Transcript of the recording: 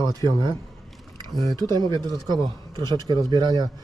Załatwione. Tutaj mówię dodatkowo troszeczkę rozbierania.